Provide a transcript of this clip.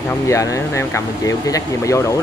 Không giờ nữa anh em cầm 1 triệu chứ chắc gì mà vô đủ.